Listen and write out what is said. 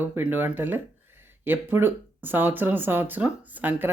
పిండి వంటలు ఎప్పుడు సంవత్సరం సంవత్సరం సంక్రాంతి.